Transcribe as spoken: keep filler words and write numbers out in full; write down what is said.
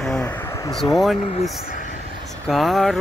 Ó, os ônibus, os carros.